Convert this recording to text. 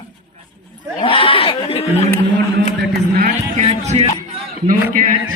No, no, no, that is not catch. No catch.